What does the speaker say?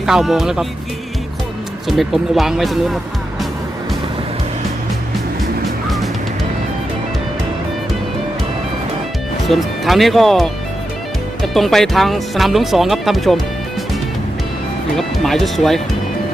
9 โมงแล้วครับ ส่วนเบ็ดผมก็วางไว้ตรงนู้นครับ ส่วนทางนี้ก็ จะตรงไปทางสนามหลวง2ครับท่านผู้ชม นี่ครับหมายสวยๆ